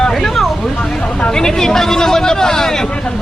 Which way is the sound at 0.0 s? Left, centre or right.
Centre.